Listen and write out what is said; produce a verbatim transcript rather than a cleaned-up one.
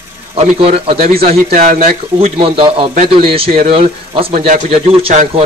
Amikor a devizahitelnek úgymond a, a bedőléséről azt mondják, hogy a Gyurcsány.